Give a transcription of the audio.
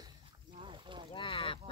ว่า